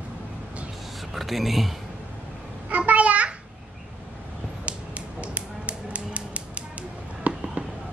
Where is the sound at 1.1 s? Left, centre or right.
Centre.